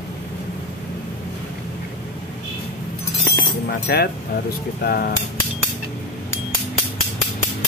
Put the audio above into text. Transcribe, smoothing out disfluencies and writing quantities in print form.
Ini macet, harus kita.